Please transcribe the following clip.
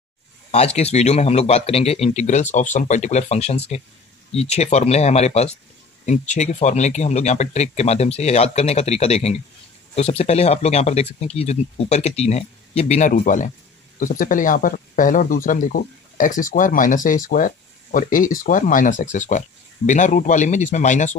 आज के इस वीडियो में हम लोग बात करेंगे integrals of some particular functions के। ये छः फॉर्मूले हैं हमारे पास। इन छः के फॉर्मूले की हम लोग यहाँ पर ट्रिक के माध्यम से याद करने का तरीका देखेंगे। तो सबसे पहले आप लोग यहाँ पर देख सकते हैं कि ये जो ऊपर के तीन हैं ये बिना रूट वाले हैं। तो सबसे पहले यहाँ पर पहला और दूसरा में देखो, x square minus a square और a square minus x square, बिना रूट वाले में जिसमें माइनस हो।